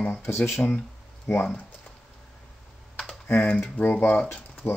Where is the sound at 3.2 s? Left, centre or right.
Left.